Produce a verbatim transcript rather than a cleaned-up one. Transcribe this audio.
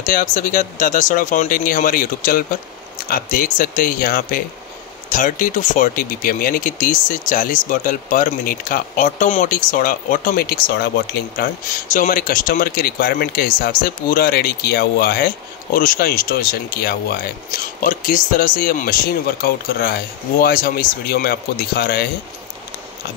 है आप सभी का दादा सोडा फाउंटेन के हमारे यूट्यूब चैनल पर। आप देख सकते हैं यहाँ पे thirty two forty B P M यानी कि तीस से चालीस बॉटल पर मिनट का automatic soda automatic soda bottling plant जो हमारे कस्टमर के रिक्वायरमेंट के हिसाब से पूरा रेडी किया हुआ है और उसका इंस्टॉलेशन किया हुआ है। और किस तरह से ये मशीन वर्कआउट कर रहा है वो आज हम इस वीडियो में आपको दिखा रहे हैं। आप।